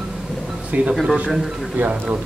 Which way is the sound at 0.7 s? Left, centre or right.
Right.